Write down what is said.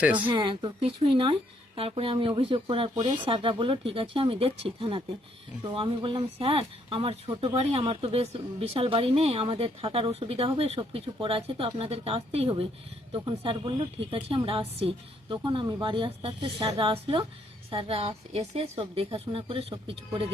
তো হ্যাঁ, তো কিছুই নয়। তারপরে আমি অভিযোগ করার পরে স্যাররা বললো ঠিক আছে আমি দেখছি থানাতে। তো আমি বললাম স্যার আমার ছোট বাড়ি, আমার তো বেশ বিশাল বাড়ি নেই, আমাদের থাকার অসুবিধা হবে, সব কিছু পড়া আছে, তো আপনাদেরকে আসতেই হবে। তখন স্যার বললো ঠিক আছে আমরা আসছি। তখন আমি বাড়ি আসতে আসতে স্যাররা আসলো। স্যাররা এসে সব দেখাশোনা করে সব কিছু করে।